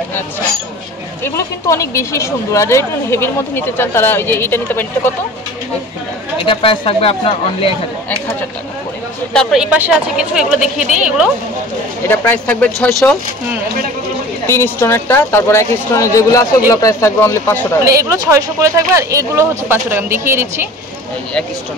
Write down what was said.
আচ্ছা, এগুলো কিন্তু অনেক বেশি সুন্দর। আর যারা একটু হেভির মধ্যে নিতে চান তারা এই যে এটা নিতে পারেন। এটা কত? এটা প্রাইস থাকবে আপনার অনলি 1000। 1000 টাকা করে। তারপর এই পাশে আছে কিছু, এগুলো দেখিয়ে দিই। এগুলো এটা প্রাইস থাকবে 600। 3 স্টোনেরটা, তারপর এক স্টোনের যেগুলো আছে ওগুলো প্রাইস থাকবে অনলি 500 টাকা। মানে এগুলো 600 করে থাকবে আর এগুলো হচ্ছে 500 টাকা। আমি দেখিয়ে দিচ্ছি। এই এক স্টোন।